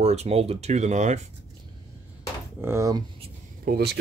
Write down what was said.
Where it's molded to the knife. Pull this